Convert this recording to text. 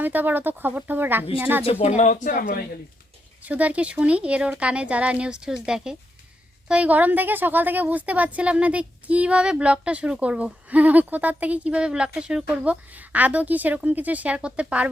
আমি তো আবার অত খবর টবর রাখি না, না দেখি না, শুধু আর কি শুনি এর ওর কানে যারা নিউজ টিউজ দেখে। তো এই গরম দেখে সকাল থেকে বুঝতে পারছিলাম না যে কীভাবে ব্লগটা শুরু করব, কোথার থেকে কীভাবে ব্লগটা শুরু করব, আদৌ কি সেরকম কিছু শেয়ার করতে পারবো।